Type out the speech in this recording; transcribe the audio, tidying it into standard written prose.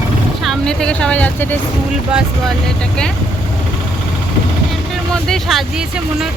সামনে থেকে সবাই যাচ্ছে, এটা স্কুল বাস বলে এটাকে। টেন্টের মধ্যে সাজিয়েছে মনে হয়।